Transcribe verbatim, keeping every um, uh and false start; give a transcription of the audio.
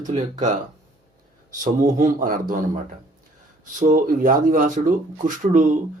యొక్క సమూహం అని అర్థం అనమాట. సో ఈ వ్యాధివాసుడు కృష్ణుడు.